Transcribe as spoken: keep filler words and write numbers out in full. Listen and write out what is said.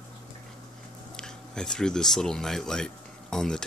I threw this little nightlight on the